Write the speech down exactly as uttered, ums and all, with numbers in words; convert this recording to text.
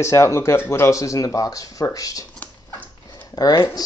This out and look at what else is in the box first. Alright.